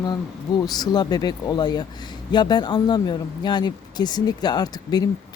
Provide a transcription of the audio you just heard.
Bu Sıla bebek olayı. Ya ben anlamıyorum. Yani kesinlikle artık benim